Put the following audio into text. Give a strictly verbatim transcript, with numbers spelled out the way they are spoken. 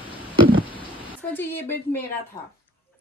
यसमा चाहिँ ये बेड मेरा था।